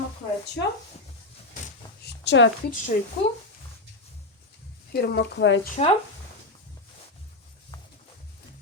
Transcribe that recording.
Квеча. Ще під шийку. Фірма Квеча.